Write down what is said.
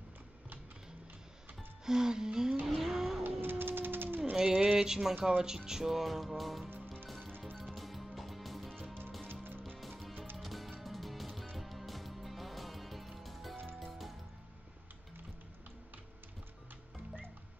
E ci mancava Ciccione qua.